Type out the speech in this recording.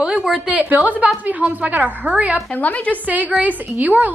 Totally worth it. Bill is about to be home, so I got to hurry up. And let me just say, Grace, you are